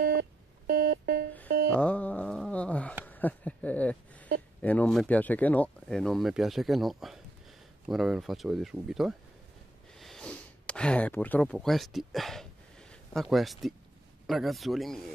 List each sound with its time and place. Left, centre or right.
0.0 s music: right
1.7 s a sound: centre
4.6 s speech: centre